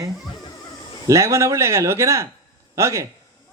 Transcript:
లేకమన్నప్పుడు లేగాలి, ఓకేనా? ఓకే.